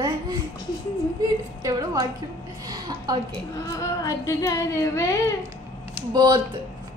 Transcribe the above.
എവിടെ ബാക്കി? Okay. Both.